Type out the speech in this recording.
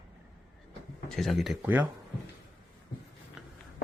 제작이 됐고요.